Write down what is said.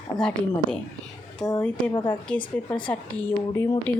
घाटीमध्ये. तर इथे बघा, केस पेपरसाठी एवढी मोठी.